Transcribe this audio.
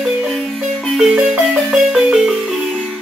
(no speech)